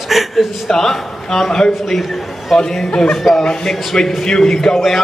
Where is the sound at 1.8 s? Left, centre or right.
Centre.